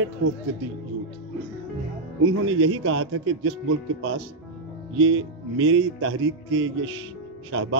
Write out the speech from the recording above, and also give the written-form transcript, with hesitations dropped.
Hope with the youth. उन्होंने यही कहा था कि जिस मुल्क के पास ये मेरी तहरीक के ये।